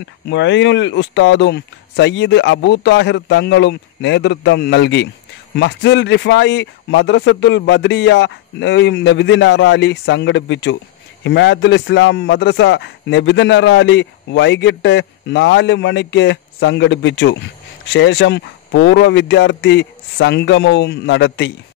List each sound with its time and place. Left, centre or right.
0.3 s a man's voice: left